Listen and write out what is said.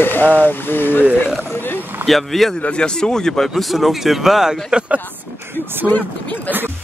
Är vi? Jag vet inte, alltså jag såg ju bara i bussen och åkte iväg. Så.